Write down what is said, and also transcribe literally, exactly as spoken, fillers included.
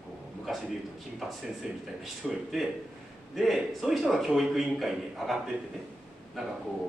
こう昔でいうと金八先生みたいな人がいて、でそういう人が教育委員会に上がってってね、なんかこう。